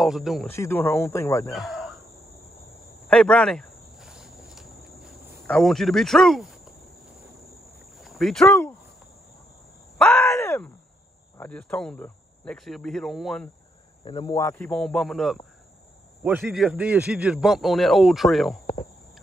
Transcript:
Are doing. She's doing her own thing right now. Hey, Brownie. I want you to be true. Be true. Find him. I just toned her. Next year be hit on one, and the more I keep on bumping up. What she just did, she just bumped on that old trail.